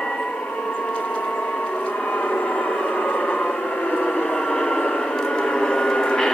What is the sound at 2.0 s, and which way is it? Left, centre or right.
Train, left.